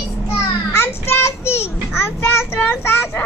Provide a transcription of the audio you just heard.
I'm fasting. I'm faster. I'm faster.